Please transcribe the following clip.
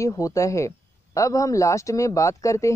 होता है। अब हम लास्ट में बात करते।